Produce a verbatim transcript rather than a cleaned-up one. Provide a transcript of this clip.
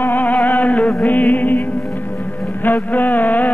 भी है।